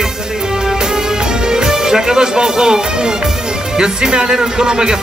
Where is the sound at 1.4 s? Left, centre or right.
Right.